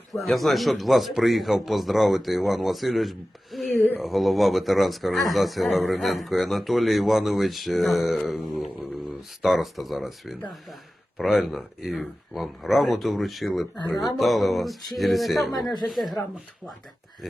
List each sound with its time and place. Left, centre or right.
0.1 s speech: centre
3.8 s speech: left
4.0 s speech: centre